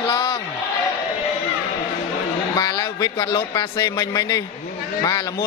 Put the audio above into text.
ឡងបាទឥឡូវវិតគាត់លោតប៉ាសេមិញនេះបាទល្មួ។